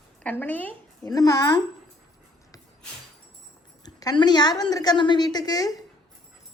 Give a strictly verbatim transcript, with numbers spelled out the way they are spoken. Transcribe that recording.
கண்மணி. என்னம்மா? கண்மணி, யார் வந்திருக்கா நம்ம வீட்டுக்கு?